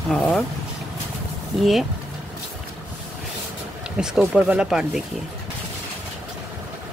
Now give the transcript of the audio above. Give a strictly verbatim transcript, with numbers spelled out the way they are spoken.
और ये इसका ऊपर वाला पार्ट देखिए।